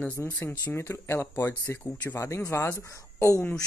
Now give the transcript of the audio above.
1 centímetro, ela pode ser cultivada em vaso ou no